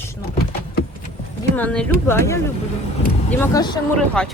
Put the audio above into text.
Діма не любить, а я люблю. Діма каже, що йому ригать.